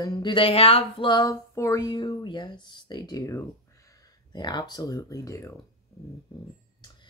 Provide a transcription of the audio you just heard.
Do they have love for you? Yes, they do. They absolutely do. Mm-hmm.